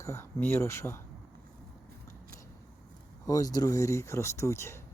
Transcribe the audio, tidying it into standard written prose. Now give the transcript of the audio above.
Міроша. Ось другий рік ростуть.